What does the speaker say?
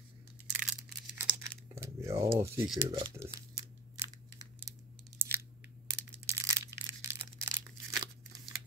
Trying to be all secret about this.